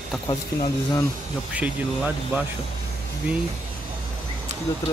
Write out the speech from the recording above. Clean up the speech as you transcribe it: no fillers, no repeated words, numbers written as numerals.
Tá quase finalizando. Já puxei de lá de baixo, ó. Vim. E da outra.